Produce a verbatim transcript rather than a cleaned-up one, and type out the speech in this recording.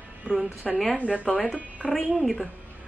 Beruntusannya, gatelnya tuh kering gitu.